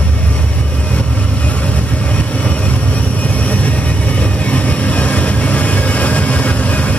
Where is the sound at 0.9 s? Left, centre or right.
Left.